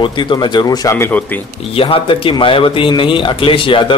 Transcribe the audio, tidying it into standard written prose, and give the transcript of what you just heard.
होती तो मैं जरूर शामिल होती। यहाँ तक कि मायावती ही नहीं, अखिलेश यादव।